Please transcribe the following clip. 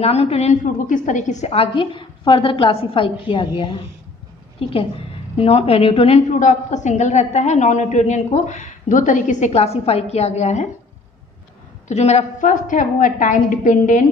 Non Newtonian fluid को किस तरीके से आगे फर्दर क्लासीफाई किया गया है। ठीक है, न्यूटोनियन फ्लूइड आपका सिंगल रहता है, नॉन न्यूटोनियन को दो तरीके से क्लासीफाई किया गया है। तो जो मेरा फर्स्ट है वो है टाइम डिपेंडेंट।